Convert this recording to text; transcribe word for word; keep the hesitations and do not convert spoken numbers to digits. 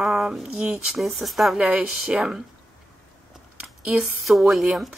яичные составляющие, и соли.